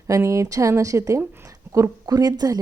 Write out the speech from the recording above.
आणि छान असे ते कुरकुरीत झाले.